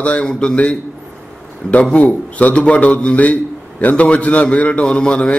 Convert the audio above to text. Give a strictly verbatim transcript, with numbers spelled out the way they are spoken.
ఆదాయం ఉంటుంది. డబ్బు సర్దుబాటు అవుతుంది. ఎంత వచ్చినా మిగలటం అనుమానమే.